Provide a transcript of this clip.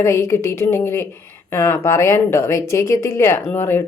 കയ്യിൽ കിട്ടിയിട്ടുണ്ടെങ്കിൽ പറയാനുണ്ടോ, വെച്ചേക്കത്തില്ല എന്ന് പറയും.